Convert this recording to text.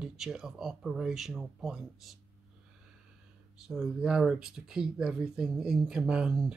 Of operational points. So the Arabs, to keep everything in command,